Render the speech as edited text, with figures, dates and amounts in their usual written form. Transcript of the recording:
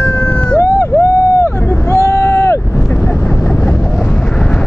Woohoo! Mumbai.